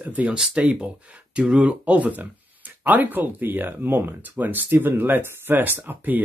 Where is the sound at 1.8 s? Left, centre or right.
Right.